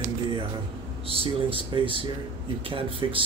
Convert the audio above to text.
In the ceiling space here, you can fix